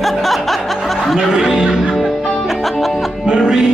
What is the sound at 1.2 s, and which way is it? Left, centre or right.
Music, centre.